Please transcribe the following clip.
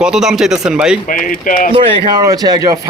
কত দাম চাইতেছেন ভাই? ভাই এটা বন্ধুরা, এখানে রয়েছে একজোড়া।